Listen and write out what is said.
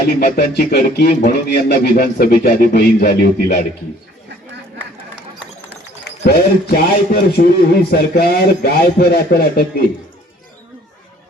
आली मतांची कडकी, म्हणून यांना विधानसभेच्या आधी बहीण झाली होती लाडकी. पर चाय पर शुरू हुई सरकार, गाय पर आकर अटक गई.